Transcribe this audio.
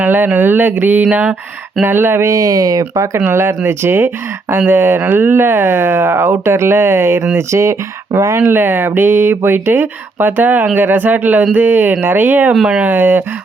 நல்லா நல்ல க்ரீனாக நல்லாவே பார்க்க நல்லா இருந்துச்சு. அந்த நல்ல அவுட்டரில் இருந்துச்சு. வேனில் அப்படியே போயிட்டு பார்த்தா அங்கே ரெசார்ட்டில் வந்து நிறைய.